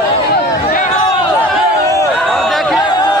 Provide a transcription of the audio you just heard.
और देखिए।